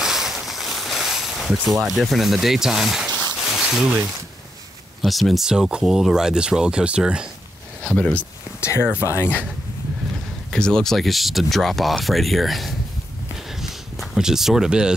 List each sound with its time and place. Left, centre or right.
0.0 s boat: centre
3.3 s a sound: centre
5.0 s speech: centre
7.8 s speech: centre
8.5 s speech: left
10.5 s speech: centre
13.6 s a sound: centre